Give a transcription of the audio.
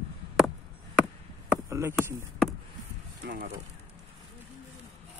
Allah kisinde. Mangaro.